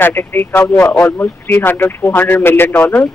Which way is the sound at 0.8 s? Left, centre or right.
Centre.